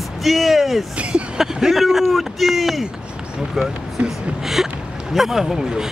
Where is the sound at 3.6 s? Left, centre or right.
Centre.